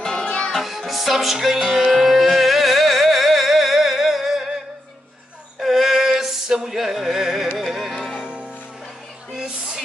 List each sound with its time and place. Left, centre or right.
0.2 s music: left
0.6 s music: centre
5.6 s a sound: centre
7.5 s music: centre